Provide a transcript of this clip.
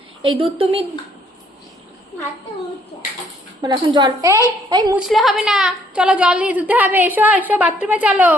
এই দুধ তুমি বলো এখন জল, এই এই মুছলে হবে না, চলো জল দিয়ে ধুতে হবে, এসো এসো বাথরুমে চলো।